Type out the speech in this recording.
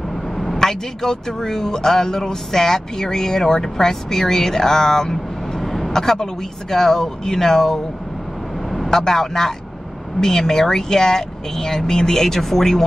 I did go through a little sad period or depressed period a couple of weeks ago, you know, about not being married yet and being the age of 41.